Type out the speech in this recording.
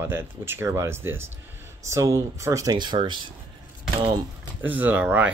That what you care about is this. So first things first, this is an Arai.